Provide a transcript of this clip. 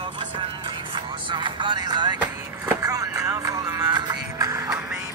Was handmade for somebody like me. Come on now, follow my lead. I may.